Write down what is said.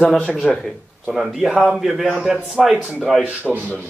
Za nasze grzechy. Sondern die haben wir während der zweiten 3 Stunden.